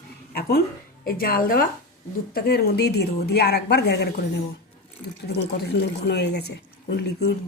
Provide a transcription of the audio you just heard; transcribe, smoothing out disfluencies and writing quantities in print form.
এখন এই জাল দেওয়া দুধটাকে এর মধ্যেই দিয়ে দেবো, দিয়ে আর একবার গ্যার করে নেবো। দুধটা দেখুন কত সুন্দর ঘন হয়ে গেছে, কোনো লিকুইড।